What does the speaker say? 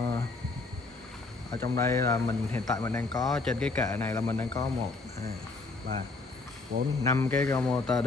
Ở trong đây là mình hiện tại mình đang có trên cái kệ này là mình đang có 1, 2, 3, 4, 5 cái con motor.